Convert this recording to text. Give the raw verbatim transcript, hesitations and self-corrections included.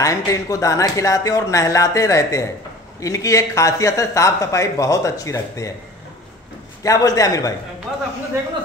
Time से इनको दाना खिलाते हैं और नहलाते रहते हैं। इनकी एक खासियत है, साफ सफाई बहुत अच्छी रखते हैं। क्या बोलते हैं आमिर भाई? बस अपने देखो ना।